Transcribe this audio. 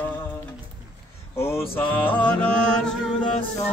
Hosanna to the Son.